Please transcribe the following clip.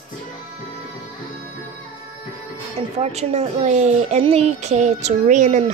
Unfortunately, in the UK it's raining